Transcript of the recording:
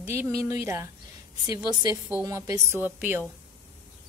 Diminuirá se você for uma pessoa pior.